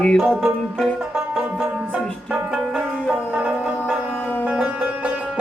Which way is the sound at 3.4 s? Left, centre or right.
Right.